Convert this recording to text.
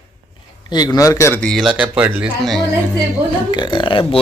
Ignore करते, हिला काय पडलीच नाही. बोलायचंय, बोला. काय.